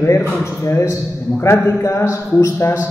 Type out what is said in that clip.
Ver con sociedades democráticas, justas.